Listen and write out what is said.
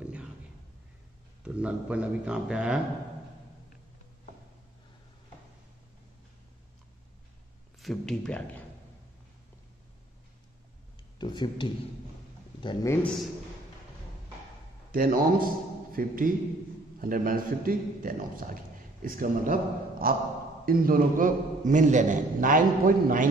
यहाँ आ गया। तो नल पॉइंट अभी कहाँ पे आया, 50 पे आ गया। तो 50 that means 10 ohms, 50, 100 minus 50, 10 ohms आ गया। इसका मतलब आप इन दोनों को मीन लेना है। 9.9।